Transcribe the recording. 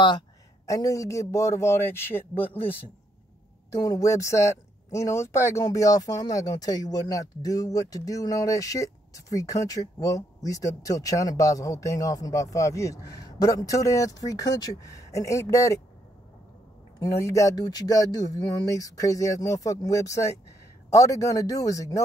I know you get bored of all that shit, but listen, doing a website, you know, it's probably going to be all fun. I'm not going to tell you what not to do, what to do, and all that shit. It's a free country. Well, at least up until China buys the whole thing off in about 5 years. But up until then, it's a free country. And ApeDaddy, you know, you got to do what you got to do. If you want to make some crazy-ass motherfucking website, all they're going to do is ignore.